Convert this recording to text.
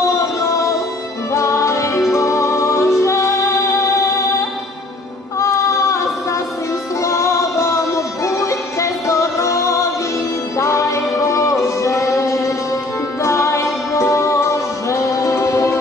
Дай Боже. А за сим словом будьте здорові, дай Боже, дай Боже.